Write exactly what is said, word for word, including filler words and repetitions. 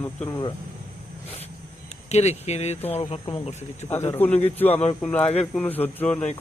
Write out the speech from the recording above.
উত্তরমুড়া। কে রে কে রে তোমার উপর আক্রমণ করছে কিছু আমি কোনো কিছু, আমার কোনো আগের কোনো শত্রু নাই।